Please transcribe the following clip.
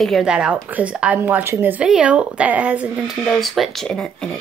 Figure that out because I'm watching this video that has a Nintendo Switch in it.